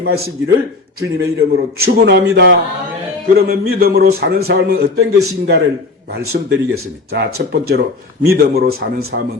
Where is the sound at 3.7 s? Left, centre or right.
Right.